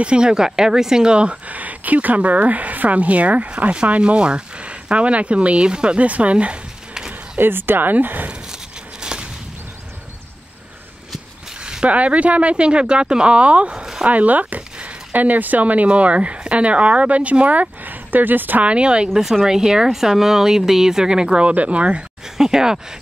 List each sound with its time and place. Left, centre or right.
0.0 s speech: right
6.0 s speech: right
7.3 s speech: right
9.0 s a sound: right
11.8 s speech: right
18.6 s speech: right
19.4 s speech: centre
21.5 s speech: right
22.4 s speech: centre